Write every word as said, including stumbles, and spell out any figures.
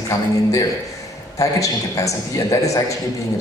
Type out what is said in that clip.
Coming in there. Packaging capacity, and that is actually being.